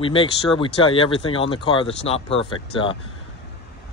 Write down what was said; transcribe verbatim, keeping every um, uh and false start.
We make sure we tell you everything on the car that's not perfect. Uh,